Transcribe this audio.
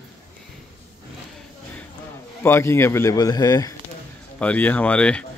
Parking available है। और ये हमारे।